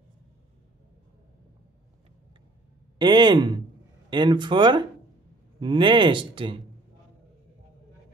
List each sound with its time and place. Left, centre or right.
3.0 s speech: centre